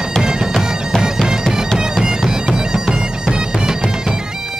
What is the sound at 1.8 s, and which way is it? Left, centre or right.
Bagpipes, right.